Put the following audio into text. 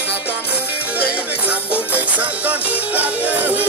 Baby, come on, gun.